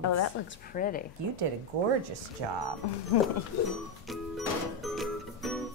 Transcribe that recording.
Oh, that looks pretty. You did a gorgeous job.